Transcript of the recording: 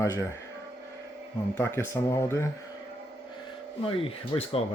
Razie mam takie samochody. No i wojskowe.